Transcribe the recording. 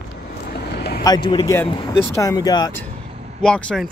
I do it again. This time we got walk sign.